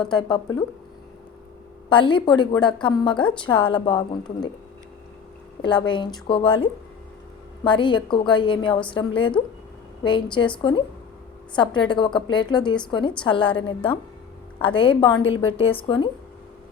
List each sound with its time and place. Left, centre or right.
0.0 s a woman's voice: centre
1.9 s a woman's voice: centre
5.9 s a woman's voice: centre